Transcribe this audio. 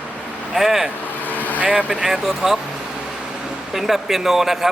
แอร์เป็นแอร์ตัวท็อป เป็นแบบเปียโนนะครับ